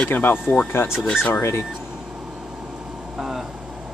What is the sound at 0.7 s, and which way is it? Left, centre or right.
Speech, left.